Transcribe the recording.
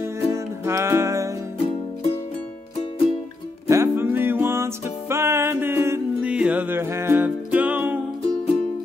Hides. Half of me wants to find it and the other half don't.